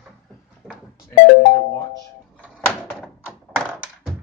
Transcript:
And you can watch.